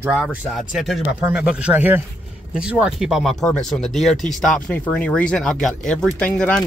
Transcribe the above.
Driver's side. See, I told you my permit book is right here. This is where I keep all my permits. So when the DOT stops me for any reason, I've got everything that I